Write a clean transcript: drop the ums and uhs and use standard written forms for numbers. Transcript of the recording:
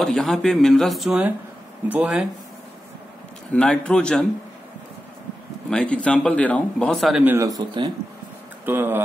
और यहाँ पे मिनरल्स जो हैं वो है नाइट्रोजन, मैं एक एग्जांपल दे रहा हूं, बहुत सारे मिनरल्स होते हैं, तो।